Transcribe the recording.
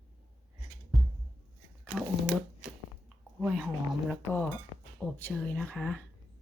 ข้าวโอ๊ต กล้วยหอมแล้วก็อบเชยนะคะ